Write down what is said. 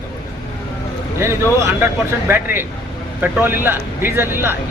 ಏನಿದು 100% battery, petrol ಇಲ್ಲ, diesel ಇಲ್ಲ.